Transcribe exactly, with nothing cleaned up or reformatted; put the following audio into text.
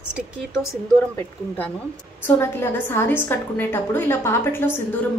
స్టిక్కీతో సింధూరం పెట్టుకుంటాను. సో నాకు ఇలాగ సారీస్ కట్టుకునేటప్పుడు ఇలా పాపెట్లో సింధూరం.